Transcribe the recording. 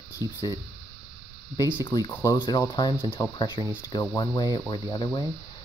Keeps it basically closed at all times until pressure needs to go one way or the other way.